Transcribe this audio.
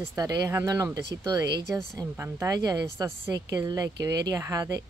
Estaré dejando el nombrecito de ellas en pantalla. Esta sé que es la Echeveria Jade